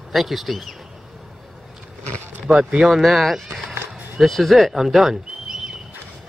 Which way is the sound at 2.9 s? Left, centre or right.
Centre.